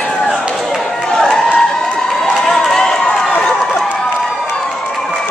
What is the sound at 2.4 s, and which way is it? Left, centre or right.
Run, centre.